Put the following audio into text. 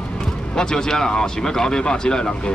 我招遮啦吼，想欲共我买肉质的人客。